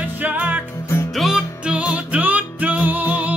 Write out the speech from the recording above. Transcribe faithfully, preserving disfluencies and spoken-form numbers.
Shark, do do do do.